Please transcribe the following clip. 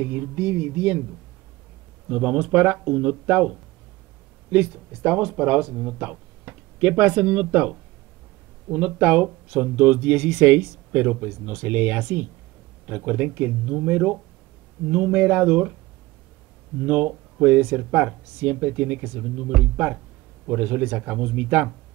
Seguir dividiendo. Nos vamos para un octavo. Listo, estamos parados en un octavo. ¿Qué pasa en un octavo? Un octavo son 2 16, pero pues no se lee así. Recuerden que el número numerador no puede ser par, siempre tiene que ser un número impar. Por eso le sacamos mitad.